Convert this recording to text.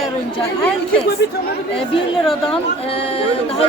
Herkes 1 liradan daha